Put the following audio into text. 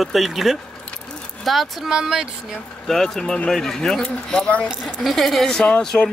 İlgili? Dağa tırmanmayı düşünüyorum. Dağa tırmanmayı düşünüyorum. Baban Sana sor.